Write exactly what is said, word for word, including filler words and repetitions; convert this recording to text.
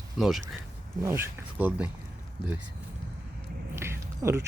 Ножик. Ножик складний. Дивись. Ручка.